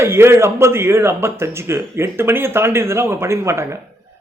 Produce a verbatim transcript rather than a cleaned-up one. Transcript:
ஏழு ஐம்பது, ஏழு ஐம்பத்தஞ்சுக்கு, எட்டு மணியை தாண்டி இருந்ததுன்னா அவங்க பண்ணிக்க மாட்டாங்க.